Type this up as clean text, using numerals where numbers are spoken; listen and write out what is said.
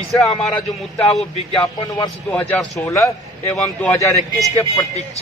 तीसरा हमारा जो मुद्दा है वो विज्ञापन वर्ष 2016 एवं 2021 के प्रतीक्षा।